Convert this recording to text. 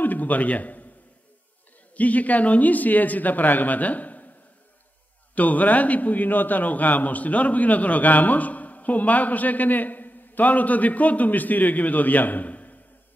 Με την κουμπαριά. Και είχε κανονίσει έτσι τα πράγματα. Το βράδυ που γινόταν ο γάμος, την ώρα που γινόταν ο γάμος, ο μάγος έκανε το άλλο το δικό του μυστήριο εκεί με τον διάβολο.